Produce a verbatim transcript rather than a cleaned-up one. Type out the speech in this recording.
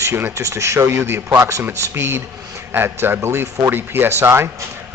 Unit just to show you the approximate speed at, I believe, forty P S I.